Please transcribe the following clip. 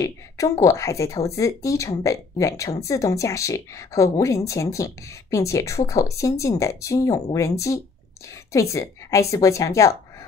中国还在投资低成本远程自动驾驶和无人潜艇，并且出口先进的军用无人机。对此，埃斯珀强调。